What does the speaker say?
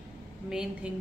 Main thing.